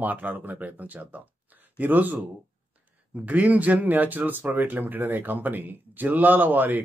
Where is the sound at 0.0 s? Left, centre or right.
Right.